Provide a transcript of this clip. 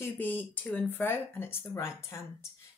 2B, To and Fro, and it's the right hand.